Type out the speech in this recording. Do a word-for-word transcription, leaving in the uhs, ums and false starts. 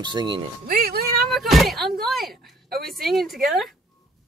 Singing it. Wait, wait, I'm recording. I'm going. Are we singing together?